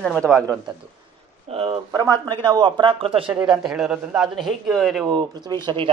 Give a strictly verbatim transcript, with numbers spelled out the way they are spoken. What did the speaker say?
ನಿರ್ಮಿತವಾಗಿರುವಂಥದ್ದು. ಪರಮಾತ್ಮನಿಗೆ ನಾವು ಅಪ್ರಾಕೃತ ಶರೀರ ಅಂತ ಹೇಳಿರೋದ್ರಿಂದ ಅದನ್ನು ಹೇಗೆ ನೀವು ಪೃಥ್ವಿ ಶರೀರ.